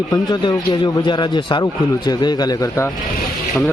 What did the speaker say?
75 રૂપિયા જેવું બજાર આજે સારું ખુલ્લું છે ગઈકાલે કરતાં. અમે.